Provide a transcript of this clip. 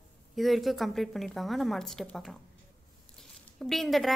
இது வரைக்கும் கம்ப்ளீட் பண்ணிட்டாங்க. நம்ம அடுத்த ஸ்டெப் பார்க்கலாம். இப்படி இந்த